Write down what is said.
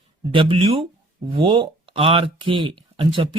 WORK అని చెప్పి.